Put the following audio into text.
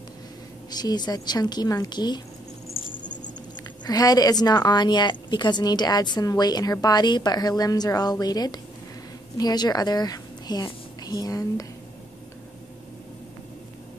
She's a chunky monkey. Her head is not on yet because I need to add some weight in her body, but her limbs are all weighted. And here's her other hand.